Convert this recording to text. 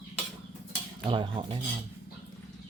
อร่อยเหาะแน่นอน